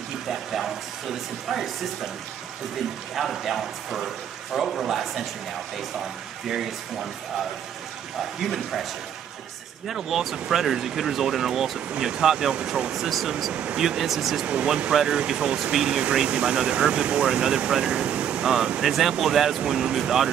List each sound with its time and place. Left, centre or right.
0.3 s a sound: centre
3.2 s a man's voice: centre
6.4 s speech: centre
8.4 s a man's voice: centre
9.8 s a man's voice: centre
12.9 s a man's voice: centre
13.5 s speech: centre
13.8 s a man's voice: centre
14.4 s speech: right
18.8 s a man's voice: centre